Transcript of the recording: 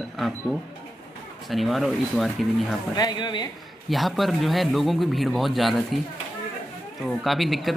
आपको शनिवार और इतवार के दिन यहाँ पर जो है लोगों की भीड़ बहुत ज़्यादा थी, तो काफ़ी दिक्कत।